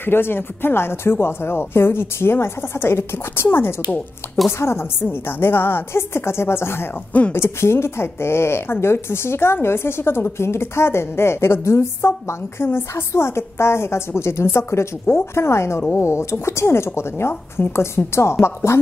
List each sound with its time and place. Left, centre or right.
0.0 s a woman's voice: left
5.0 s a woman's voice: left